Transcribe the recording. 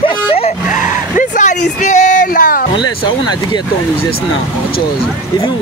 This one is real love. Unless ọ na di gị eto ọnụ na ọchọ ọzọ even.